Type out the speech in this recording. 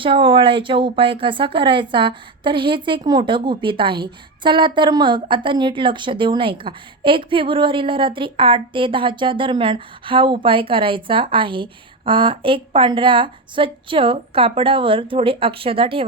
ओवाळायचा उपाय कसा करायचा, तर हेच एक मोठं गुपित आहे. चला तर मग आता नीट लक्ष देऊन ऐका. 1 फेब्रुवारीला रात्री 8 ते 10च्या दरम्यान हा उपाय करायचा आहे. एक पांढऱ्या स्वच्छ कापडावर थोडे अक्षदा ठेवा.